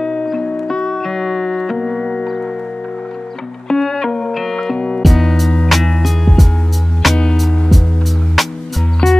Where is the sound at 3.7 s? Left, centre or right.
Centre.